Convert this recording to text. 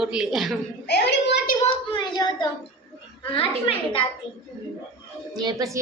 રોટલી. એવડી મોટી મોપ મેં જોતો હાથમાં નથી આવતી. એ પછી.